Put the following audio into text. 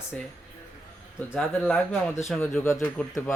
আছে। তো যাদের লাগবে আমাদের সঙ্গে যোগাযোগ করতে পারেন।